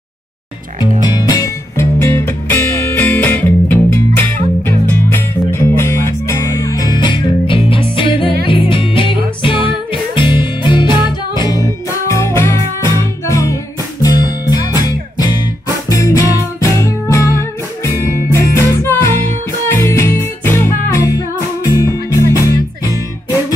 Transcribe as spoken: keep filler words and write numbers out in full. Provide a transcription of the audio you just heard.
I see the evening sun, and I don't know where I'm going. I can never run, 'cause there's nobody to hide from. It